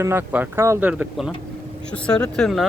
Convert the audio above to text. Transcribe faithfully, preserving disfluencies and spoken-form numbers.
Tırnak var. Kaldırdık bunu. Şu sarı tırnağı.